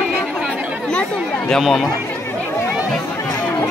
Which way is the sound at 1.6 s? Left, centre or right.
Centre.